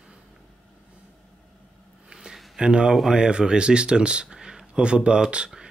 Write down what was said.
And now I have a resistance of about